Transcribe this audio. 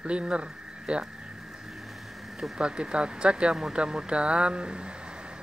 Liner ya. Coba kita cek ya, mudah-mudahan.